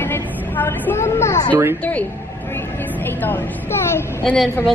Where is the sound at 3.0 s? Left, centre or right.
Left.